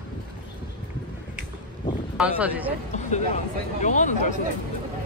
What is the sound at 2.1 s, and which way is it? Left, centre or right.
Speech, centre.